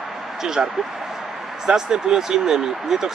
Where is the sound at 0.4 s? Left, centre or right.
Centre.